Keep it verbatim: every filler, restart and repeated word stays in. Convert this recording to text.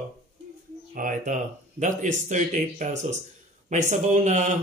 Ah, ito. That is thirty-eight pesos. May sabaw na.